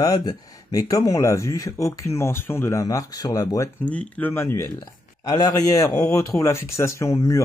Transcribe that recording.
Mais comme on l'a vu, aucune mention de la marque sur la boîte ni le manuel. À l'arrière, on retrouve la fixation mur.